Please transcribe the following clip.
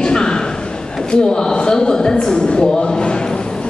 场，我和我的祖国。